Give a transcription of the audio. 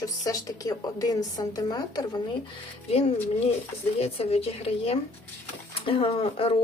Все ж таки 1 сантиметр, він, мені здається, відіграє роль.